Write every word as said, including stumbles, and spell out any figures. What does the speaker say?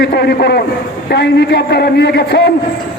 তৈরি করুন। ডাইনিকে আপনারা নিয়ে গেছেন।